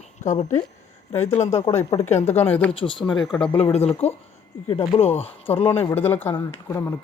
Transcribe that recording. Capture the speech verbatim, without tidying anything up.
కాబట్టి రైతులంతా కూడా ఇప్పటికే ఎంతగానో ఎదురు చూస్తున్నారు ఈ యొక్క డబ్బుల విడుదలకు. ఈ డబ్బులు త్వరలోనే విడుదల కానున్నట్లు కూడా మనకు.